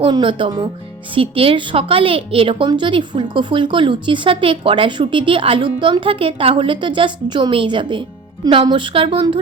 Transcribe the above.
অন্যতম। শীতের সকালে এরকম যদি ফুলকো ফুলকো লুচির সাথে কড়াইশুঁটি দিয়ে আলুর দম থাকে, তাহলে তো জাস্ট জমেই যাবে। নমস্কার বন্ধু।